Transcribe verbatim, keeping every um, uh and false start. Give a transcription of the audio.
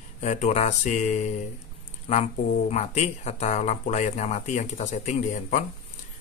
eh, durasi lampu mati atau lampu layarnya mati yang kita setting di handphone.